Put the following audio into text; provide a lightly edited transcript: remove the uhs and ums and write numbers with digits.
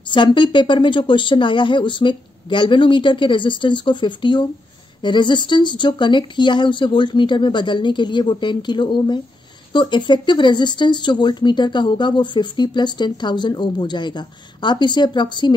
Sample paper में जो question आया है उसमें गैल्वेनोमीटर के रेजिस्टेंस को 50 ओम, रेजिस्टेंस जो कनेक्ट किया है उसे वोल्ट मीटर में बदलने के लिए वो 10 किलो ओम है, तो इफेक्टिव रेजिस्टेंस जो वोल्ट मीटर का होगा वो 50 प्लस 10,000 ओम हो जाएगा। आप इसे अप्रॉक्सीमेट।